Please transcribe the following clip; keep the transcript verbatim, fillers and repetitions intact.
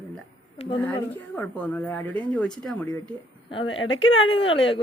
ഇല്ല, ഡാഡിക്ക് കുഴപ്പമൊന്നുമില്ല. ഡാഡിയോട് ഞാൻ ചോദിച്ചിട്ടാ മുടി വെട്ടിയത്. അതെ, ഇടയ്ക്ക് ഡാഡി ഒന്ന് കളിയാക്കും.